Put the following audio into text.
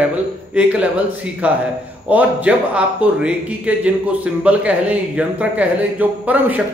एक लेवल सीखा है। और जब आपको रेकी के जिनको सिंबल कह लें, यंत्र कह लें, जो परम शक्ति।